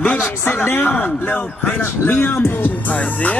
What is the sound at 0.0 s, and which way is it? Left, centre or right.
Music, left.